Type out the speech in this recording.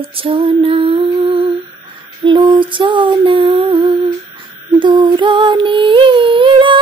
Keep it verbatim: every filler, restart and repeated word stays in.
ଲୁଚନା ଲୁଚନା ଦୂର ନୀଳ।